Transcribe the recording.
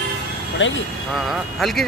पड़ेगी? हाँ हाँ, हल्की।